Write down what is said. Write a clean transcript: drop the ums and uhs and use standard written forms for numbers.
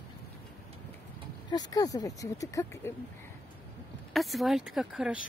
Рассказывайте, вот как асфальт, как хорошо.